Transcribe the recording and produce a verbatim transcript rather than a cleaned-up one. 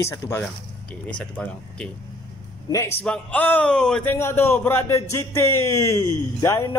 Satu barang. Okey, ni satu barang. Okey. Next bang. Oh, tengok tu, brother G T. Dino.